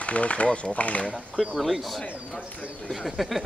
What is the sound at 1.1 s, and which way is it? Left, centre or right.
Speech, centre.